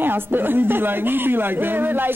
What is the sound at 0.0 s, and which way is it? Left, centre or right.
A woman's voice, right.